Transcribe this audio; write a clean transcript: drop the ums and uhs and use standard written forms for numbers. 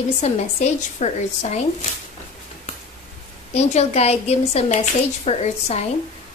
Give us a message for Earth sign. Angel Guide, give us a message for Earth sign.